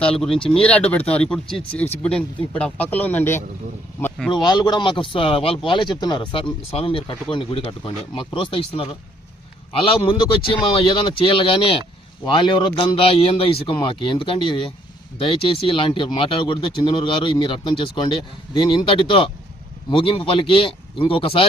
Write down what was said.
గురించి మీరే అడ్డు పెడుతున్నారు. ఇప్పుడు ఆ పక్కలో ఉందండి. ఇప్పుడు వాళ్ళు కూడా మాకు వాళ్ళే చెప్తున్నారు, సార్ స్వామి మీరు కట్టుకోండి, గుడి కట్టుకోండి, మాకు ప్రోత్సహిస్తున్నారు. అలా ముందుకొచ్చి మా ఏదైనా చేయాలి కానీ వాళ్ళు ఎవరో దందా ఏందో ఇసుక మాకు ఎందుకంటే ఇది. దయచేసి ఇలాంటి మాట్లాడకూడదు. చిందనూరు గారు మీరు అర్థం చేసుకోండి. దీన్ని ఇంతటితో ముగింపు పలికి ఇంకొకసారి.